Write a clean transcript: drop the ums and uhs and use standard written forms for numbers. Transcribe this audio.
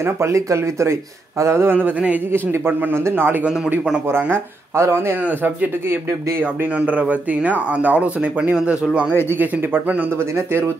பள்ளி கல்வித்துறை, அதாவது வந்து பார்த்திங்கன்னா எஜுகேஷன் டிபார்ட்மெண்ட் வந்து நாளைக்கு வந்து முடிவு பண்ண போகிறாங்க. அதில் வந்து என்னென்ன சப்ஜெக்ட்டுக்கு எப்படி எப்படி அப்படின்ற பார்த்தீங்கன்னா அந்த ஆலோசனை பண்ணி வந்து சொல்லுவாங்க. எஜுகேஷன் டிபார்ட்மெண்ட் வந்து பார்த்திங்கன்னா தேர்வு.